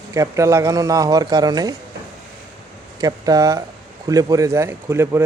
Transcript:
ক্যাপটা লাগানো না হওয়ার কারণে ক্যাপটা খুলে পড়ে যায়। খুলে পড়ে।